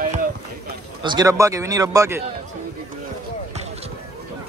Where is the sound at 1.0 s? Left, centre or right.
Centre.